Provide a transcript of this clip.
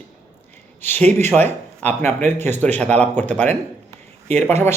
সেই বিষয়ে আপনি আপনার খেস্তরের সাথে আলাপ করতে পারেন। এর পাশাপাশি।